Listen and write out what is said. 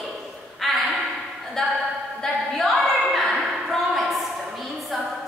And that bearded man promised, means.